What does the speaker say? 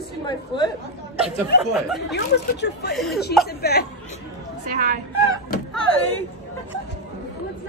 See my foot? It's a foot. You almost put your foot in the Cheez-It bag. Say hi. Hi.